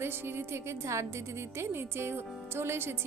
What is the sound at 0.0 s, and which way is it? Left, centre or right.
A woman's voice, right.